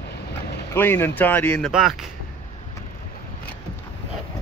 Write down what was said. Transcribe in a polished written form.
Clean and tidy in the back.